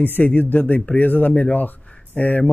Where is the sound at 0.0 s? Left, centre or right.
Left.